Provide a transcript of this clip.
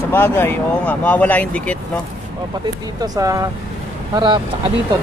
Sabagay, oo nga, mawawala yung dikit, no? O, pati dito sa harap, tsaka dito.